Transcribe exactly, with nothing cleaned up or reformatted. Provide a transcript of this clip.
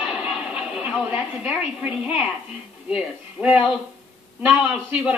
Oh, that's a very pretty hat. Yes. Well, now I'll see what